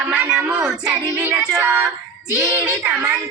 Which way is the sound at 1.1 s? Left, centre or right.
Right.